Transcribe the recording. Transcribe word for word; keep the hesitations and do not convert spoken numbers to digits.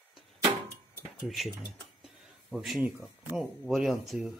Включение. Вообще никак. Ну, варианты.